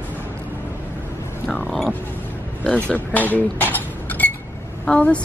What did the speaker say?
Oh, those are pretty. Oh, this